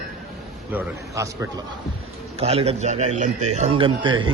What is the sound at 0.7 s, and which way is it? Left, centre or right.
Speech, centre.